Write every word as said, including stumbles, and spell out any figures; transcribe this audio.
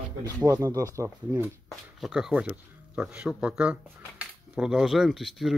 Бесплатная доставка. Нет, пока хватит. Так, все, пока. Продолжаем тестировать.